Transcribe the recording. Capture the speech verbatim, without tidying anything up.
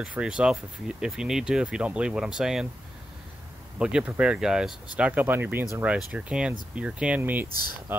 For yourself if you, if you need to, if you don't believe what I'm saying. But get prepared, guys. Stock up on your beans and rice, your cans, your canned meats. Uh,